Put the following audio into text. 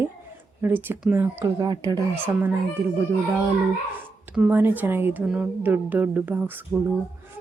ನೋಡಿ, ಚಿಕ್ಕ ಮಕ್ಳಿಗೆ ಆಟ ಆಡೋ ಸಾಮಾನು ಆಗಿರ್ಬೋದು, ಡಾಲು ತುಂಬಾ ಚೆನ್ನಾಗಿದ್ವು ನೋಡಿ. ದೊಡ್ಡ ದೊಡ್ಡ ಬಾಕ್ಸ್ಗಳು.